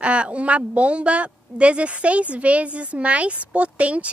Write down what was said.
uma bomba 16 vezes mais potente.